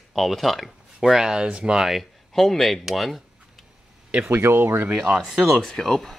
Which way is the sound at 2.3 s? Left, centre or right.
Centre.